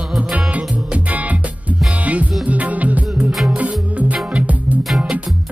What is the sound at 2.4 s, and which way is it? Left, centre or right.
Music, right.